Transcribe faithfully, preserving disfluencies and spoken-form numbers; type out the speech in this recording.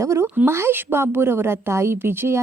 ಅವರು ಮಹೇಶ್ ಬಾಬುರವರ ತಾಯಿ ವಿಜಯ.